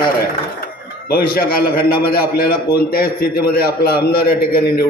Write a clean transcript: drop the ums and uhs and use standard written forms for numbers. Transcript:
आहे. भविष्य कालखंडामध्ये आपल्याला कोणत्याही स्थितीमध्ये आपला आमदार या ठिकाणी निवडून.